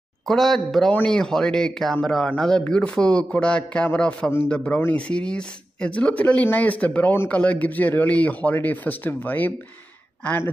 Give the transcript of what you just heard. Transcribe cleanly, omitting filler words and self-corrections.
Kodak Brownie Holiday Camera, another beautiful Kodak camera from the Brownie series. It looks really nice. The brown color gives you a really holiday festive vibe, and